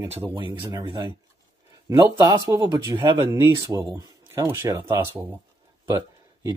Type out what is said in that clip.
Into the wings and everything. No thigh swivel, but you have a knee swivel. Kind of wish you had a thigh swivel, but you